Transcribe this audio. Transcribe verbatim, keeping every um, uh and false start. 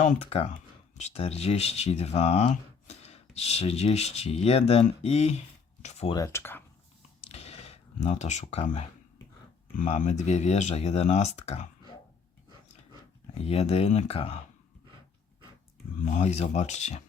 Piątka, czterdzieści dwa, trzydzieści jeden i czwóreczka. No to szukamy. Mamy dwie wieże, jedenastka, jedynka. No i zobaczcie.